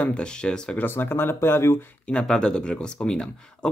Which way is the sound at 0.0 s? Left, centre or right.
Centre.